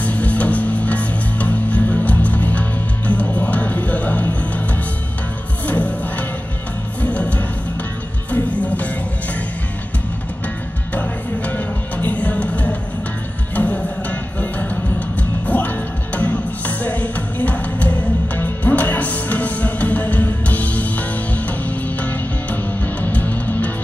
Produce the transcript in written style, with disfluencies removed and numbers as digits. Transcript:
You belong to me. You don't wanna be the light of the others. Feel the light, feel the breath, feel the others' poetry. But I hear it now, inhale the clarity, hear the venom, the venom. What you say in happy living, restless ability.